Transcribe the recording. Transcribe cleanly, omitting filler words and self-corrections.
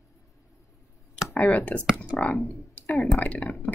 I wrote this wrong. Oh, no, I didn't.